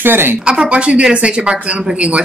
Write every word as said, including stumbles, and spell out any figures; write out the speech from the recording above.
Diferente. A proposta é interessante, é bacana pra quem gosta.